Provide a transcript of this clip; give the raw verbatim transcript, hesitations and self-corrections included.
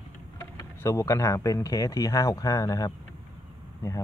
เซอร์โวกันหางเป็น เค เอส ที ห้าหกห้า นะครับ นี่ครับ